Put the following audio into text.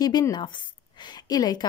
بالنفس. إليك.